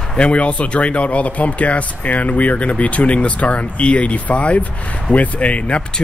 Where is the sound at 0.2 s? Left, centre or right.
Left.